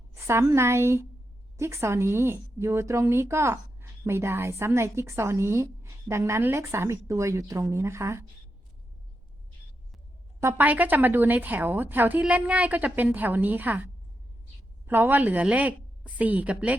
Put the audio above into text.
ซ้ำใน จิ๊กซอว์นี้อยู่ตรงนี้ก็ไม่ได้ซ้ำในจิ๊กซอว์นี้ ดังนั้นเลข 3 อีกตัวอยู่ตรงนี้นะคะ ต่อไปก็จะมาดูในแถว แถวที่เล่นง่ายก็จะเป็นแถวนี้ค่ะ เพราะว่าเหลือเลข 4 กับเลข